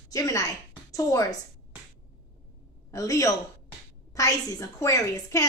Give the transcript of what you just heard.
Gemini, Taurus, Leo, Pisces, Aquarius,